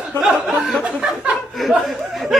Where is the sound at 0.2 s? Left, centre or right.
Left.